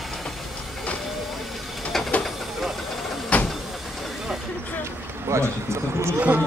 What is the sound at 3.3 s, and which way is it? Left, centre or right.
Vehicle, left.